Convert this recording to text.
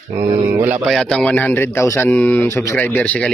Wala pa yatang 100,000 subscribers si.